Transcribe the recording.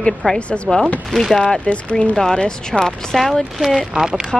Good price as well. We got this Green Goddess chopped salad kit, avocado.